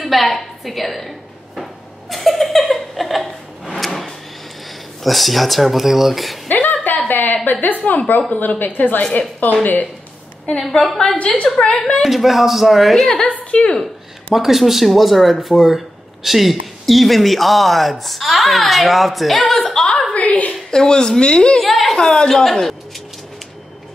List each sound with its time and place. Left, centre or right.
0.0 s a woman's voice: centre
1.6 s a sound: centre
5.0 s speech: centre
6.5 s a sound: left
7.8 s a woman's voice: left
8.4 s a woman's voice: left
10.7 s a woman's voice: centre
13.5 s a woman's voice: left
14.3 s speech: centre
19.7 s chuckle: centre
20.2 s a woman's voice: left
20.7 s a woman's voice: centre
21.6 s speech: centre
21.9 s a woman's voice: centre